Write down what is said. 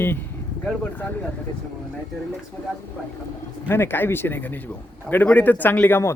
गडबड चालू आहे आता त्याच्यामुळे, नाही तर रिलॅक्स मध्ये अजून भारी काम झालं असतं. नाही नाही, काय विषय नाही गणेश भाऊ, गडबडीतच चांगली कामं.